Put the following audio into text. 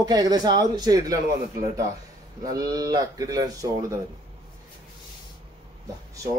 ഒക്കെ ഏകദേശം ആ ഒരു ഷെയ്ഡിലാണ് വന്നിട്ടുള്ളത് കേട്ടോ. നല്ല അക്കിടിലാണ് ഷോൾ ഇതാ വരുന്നത്. ഷോൾ.